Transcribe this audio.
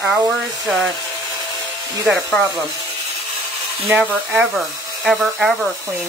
hours, you got a problem. Never, ever, ever, ever clean.